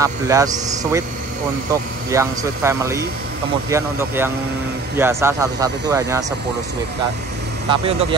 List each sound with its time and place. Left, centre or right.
0.0 s speech: centre
7.7 s speech: centre